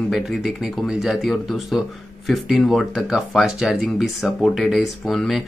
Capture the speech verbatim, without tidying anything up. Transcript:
Battery देखने को मिल जाती है और दोस्तों पंद्रह वॉट तक का फास्ट चार्जिंग भी सपोर्टेड है इस फोन में।